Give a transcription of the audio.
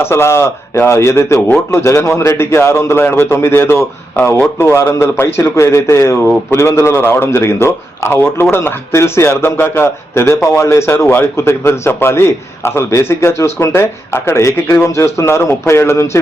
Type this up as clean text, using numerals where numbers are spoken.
అసలు ఏదైతే ఓట్లు జగన్మోహన్ రెడ్డికి 689 ఏదో ఓట్లు 600 పైచిలుకు ఏదైతే పులివెందులలో రావడం జరిగిందో ఆ ఓట్లు కూడా నాకు తెలిసి అర్థం కాక తెదేపా వాళ్ళు వేశారు, వారికి కృతజ్ఞతలు చెప్పాలి. అసలు బేసిక్గా చూసుకుంటే అక్కడ ఏకగ్రీవం చేస్తున్నారు 30 ఏళ్ల నుంచి.